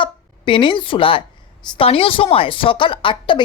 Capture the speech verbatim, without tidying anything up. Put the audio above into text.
পেনিনসুলায় স্থানীয় সময় সকাল আটটা।